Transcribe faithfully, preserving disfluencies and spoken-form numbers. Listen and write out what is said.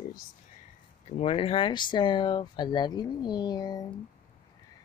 Good morning, higher self. I love you, Leanne.